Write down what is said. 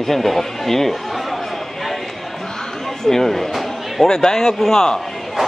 2000とかいるよ。いるいる。俺大学が。